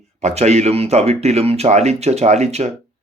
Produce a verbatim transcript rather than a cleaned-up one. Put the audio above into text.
പച്ചയിലും തവിട്ടിലും ചാലിച്ച് ചാലിച്ച്.